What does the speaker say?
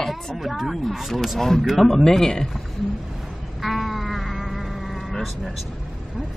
I'm a dude, so it's all good. I'm a man. That's nasty.